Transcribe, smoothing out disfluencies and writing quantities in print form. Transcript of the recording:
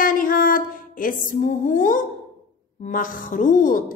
هاد اسمه مخروط.